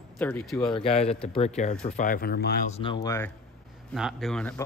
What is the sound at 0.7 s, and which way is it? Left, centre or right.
Speech, centre.